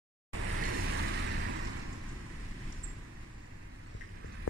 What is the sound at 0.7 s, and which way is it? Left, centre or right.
Boat, right.